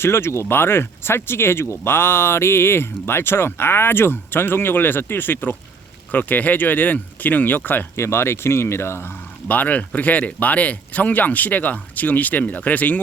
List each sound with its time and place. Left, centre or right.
0.0 s speech: left
7.9 s speech: left